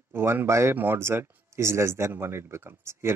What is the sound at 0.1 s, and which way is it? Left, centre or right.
Speech, right.